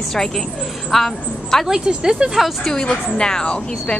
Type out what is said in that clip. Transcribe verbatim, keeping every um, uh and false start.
Striking. Um, I'd like to, this is how Stewie looks now. He's been